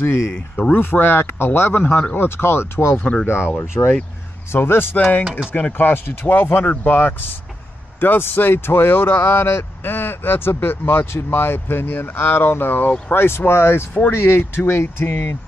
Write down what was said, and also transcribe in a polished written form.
See, the roof rack, $1,100, let's call it $1,200, right? So this thing is going to cost you 1,200 bucks. Does say Toyota on it. That's a bit much in my opinion. I don't know. Price-wise, 48,218.